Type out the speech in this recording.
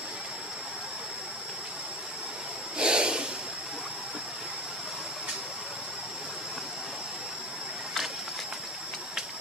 (no speech)